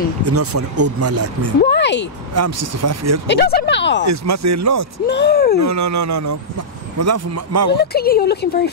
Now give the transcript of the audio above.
It's not for an old man like me. Why? I'm 65 years old. It doesn't matter. It matters a lot. No. No. Look at you, you're looking very